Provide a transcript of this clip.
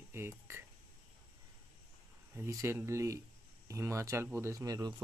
एक रिसेंटली हिमाचल प्रदेश में।